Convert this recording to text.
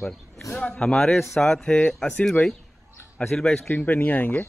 पर हमारे साथ है असील भाई। असील भाई स्क्रीन पे नहीं आएंगे।